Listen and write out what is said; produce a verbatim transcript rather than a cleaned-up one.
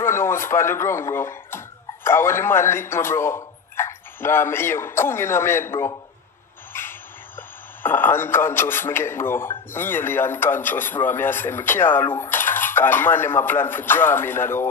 Run house on the ground, bro. Cause when the man lick me, bro, damn, ear kung in my head, bro. Unconscious me get, bro. Nearly unconscious, bro. Me I say, me can't look. Cause the man them a plan for draw me in the house.